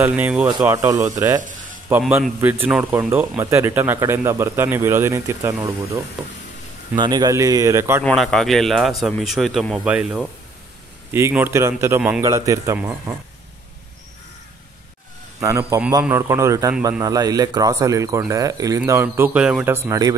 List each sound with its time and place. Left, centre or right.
0.0 s a man's voice: centre
8.0 s a man's voice: centre
15.4 s a man's voice: centre